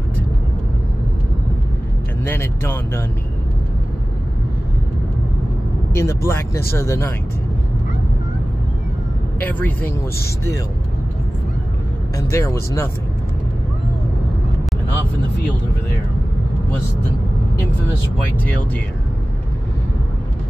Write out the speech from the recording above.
And then it dawned on me. In the blackness of the night, everything was still, and there was nothing. And off in the field over there was the infamous white-tailed deer.